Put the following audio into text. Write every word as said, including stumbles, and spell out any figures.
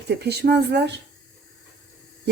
Pişmezler.